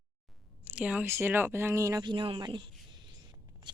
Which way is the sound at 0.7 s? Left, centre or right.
Centre.